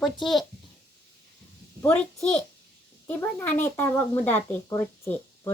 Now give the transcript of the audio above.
Puchi. Purichi. Di ba nanay tawag mo dati? Purichi.